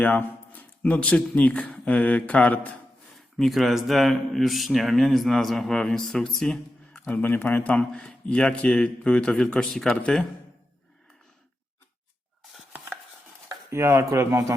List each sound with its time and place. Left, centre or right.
0.0 s speech: left
3.2 s speech: centre
7.1 s a man's voice: left; by 10.2 s centre
13.7 s speech: right